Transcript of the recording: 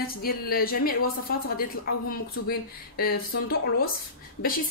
ديال جميع الوصفات غادي تلقاوهم مكتوبين في صندوق الوصف باش.